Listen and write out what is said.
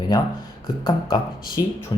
왜냐? 극한값이